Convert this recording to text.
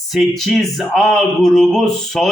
8A grubu.